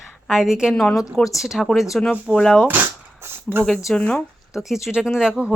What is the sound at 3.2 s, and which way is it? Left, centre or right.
Speech, right.